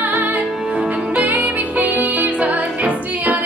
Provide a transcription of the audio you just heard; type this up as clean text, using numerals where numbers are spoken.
And maybe he's a histrionic.